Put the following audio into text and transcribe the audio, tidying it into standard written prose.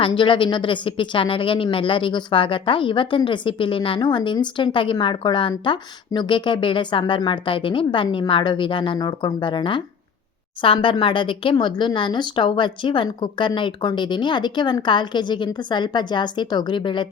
Manjula Vinod recipe ಚಾನೆಲ್ಗೆ ನಿಮ್ಮೆಲ್ಲರಿಗೂ ಸ್ವಾಗತ. ಇವತ್ತಿನ ರೆಸಿಪಿಲಿ ನಾನು ಒಂದು ಇನ್ಸ್ಟೆಂಟಾಗಿ ಮಾಡ್ಕೊಳ್ಳೋ ಅಂಥ ನುಗ್ಗೆಕಾಯಿ ಬೇಳೆ ಸಾಂಬಾರು ಮಾಡ್ತಾಯಿದ್ದೀನಿ. ಬನ್ನಿ, ಮಾಡೋ ವಿಧಾನ ನೋಡ್ಕೊಂಡು ಬರೋಣ. ಸಾಂಬಾರು ಮಾಡೋದಕ್ಕೆ ಮೊದಲು ನಾನು ಸ್ಟವ್ ಹಚ್ಚಿ ಒಂದು ಕುಕ್ಕರ್ನ ಇಟ್ಕೊಂಡಿದ್ದೀನಿ. ಅದಕ್ಕೆ ಒಂದು 1/4 ಕೆಜಿಗಿಂತ ಸ್ವಲ್ಪ ಜಾಸ್ತಿ ತೊಗರಿಬೇಳೆ.